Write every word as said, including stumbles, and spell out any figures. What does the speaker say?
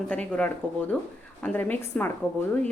ಅಂತಲೇ ಗುರಾಡ್ಕೋಬೋದು, ಅಂದರೆ ಮಿಕ್ಸ್ ಮಾಡ್ಕೋಬೋದು.